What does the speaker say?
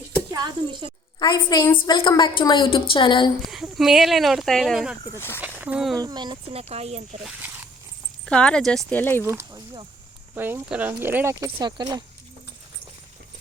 Hi friends, welcome back to my YouTube channel. ಮೇಲೆ ನೋಡ್ತಾ ಇದ್ದಾವೆ. ಮೆಣಸಿನಕಾಯಿ ಅಂತಾರೆ. ಖಾರ ಜಾಸ್ತಿ ಅಲ್ಲ ಇವು? ಅಯ್ಯೋ. ಭಯಂಕರ. ಎರಡು ಹಾಕಿದ್ರೆ ಸಾಕಲ್ಲ.